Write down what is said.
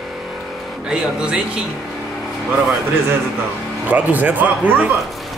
Aí, ó, 200. Agora vai, 300 então. Quase 200 na curva, hein?